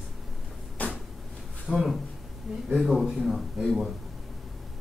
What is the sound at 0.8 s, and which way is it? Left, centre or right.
Cupboard open or close, left.